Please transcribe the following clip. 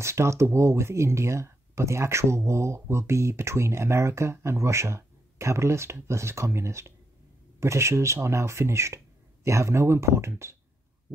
Start the war with India, but the actual war will be between America and Russia, capitalist versus communist. Britishers are now finished. They have no importance.